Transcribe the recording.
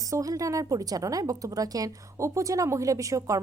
সোহেল রানার পরিচালনায় বক্তব্য রাখেন উপজেলা মহিলা বিষয়ক।